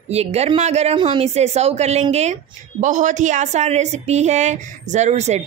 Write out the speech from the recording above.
ये गर्मा गर्म हम इसे सर्व कर लेंगे। बहुत ही आसान रेसिपी है, ज़रूर से।